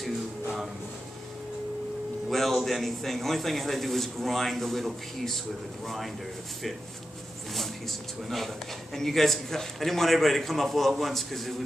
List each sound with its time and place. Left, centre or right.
2.3 s a man's voice: centre
8.2 s a man's voice: centre